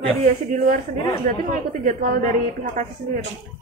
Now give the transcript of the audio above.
Mediasi di luar sendiri berarti mengikuti jadwal dari pihak KFC sendiri dong?